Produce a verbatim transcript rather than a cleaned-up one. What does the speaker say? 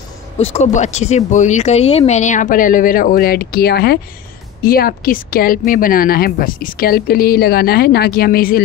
उसको अच्छे से बॉईल करिए। मैंने यहाँ पर एलोवेरा और ऐड किया है। ये आपकी स्कैल्प में बनाना है, बस स्कैल्प के लिए ही लगाना है, ना कि हमें इसे।